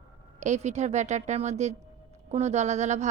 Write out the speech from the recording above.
এই পিঠার ব্যাটারটার মধ্যে কোনো দলা দলা ভাব।